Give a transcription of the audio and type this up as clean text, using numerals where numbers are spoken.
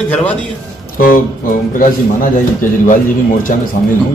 घिरवा दिए। तो ओम प्रकाश जी, माना जाए कि केजरीवाल जी भी मोर्चा में शामिल होंगे?